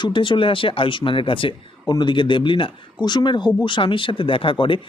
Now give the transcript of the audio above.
ছুটে চলে আসে আয়ুষ্মানের কাছে। অন্যদিকে দেবলীনা কুসুমের হবু স্বামীর সাথে দেখা করে।